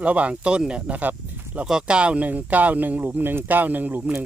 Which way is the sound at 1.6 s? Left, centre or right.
Centre.